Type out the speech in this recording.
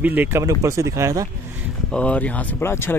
अभी लेक का मैंने ऊपर से दिखाया था और यहाँ से बड़ा अच्छा लगा।